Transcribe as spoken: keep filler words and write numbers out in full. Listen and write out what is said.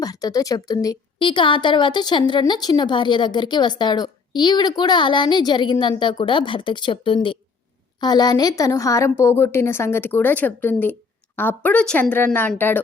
భర్తతో చెప్తుంది. ఇక ఆ తర్వాత చంద్రన్న చిన్న భార్య దగ్గరికి వస్తాడు. ఈవిడ కూడా అలానే జరిగిందంతా కూడా భర్తకి చెప్తుంది. అలానే తను హారం పోగొట్టిన సంగతి కూడా చెప్తుంది. అప్పుడు చంద్రన్న అంటాడు.